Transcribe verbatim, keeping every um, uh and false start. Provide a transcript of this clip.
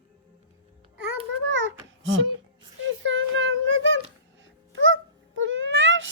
Aa baba, şimdi, şimdi sonra anladım. Bu bunlar.